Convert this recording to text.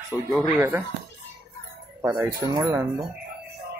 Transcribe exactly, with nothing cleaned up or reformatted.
Soy Joe Rivera, Paraíso en Orlando.